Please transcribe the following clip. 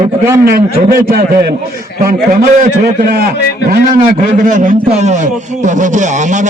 શુભકામના અને શુભેચ્છા છે. પણ તમારા છોકરા નાના ઘોઘરા રમતા હોય તો પછી અમારા.